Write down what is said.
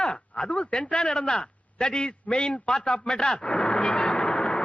அதுவும் சென்ட்ரான இடம் தான். That is main part of Madras.